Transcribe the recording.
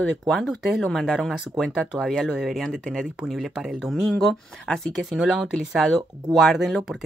De cuando ustedes lo mandaron a su cuenta, todavía lo deberían de tener disponible para el domingo. Así que si no lo han utilizado, guárdenlo porque